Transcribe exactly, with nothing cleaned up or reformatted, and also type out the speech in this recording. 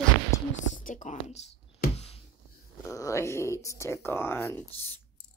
Just have to use stick-ons. I hate stick-ons.